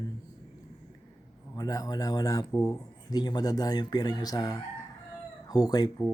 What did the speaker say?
Wala, wala, wala po. Hindi nyo madadala yung pera nyo sa hukay po.